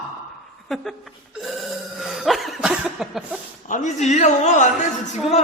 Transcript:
아니지, 이래 넘어가면 안 되지. 지금.